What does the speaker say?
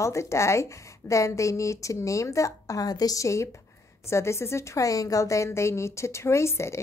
The die. Then they need to name the shape. So this is a triangle. Then they need to trace it.